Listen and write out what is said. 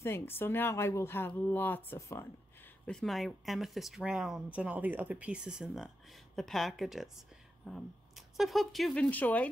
Things. So now I will have lots of fun with my amethyst rounds and all the other pieces in the packages. So I've hoped you've enjoyed.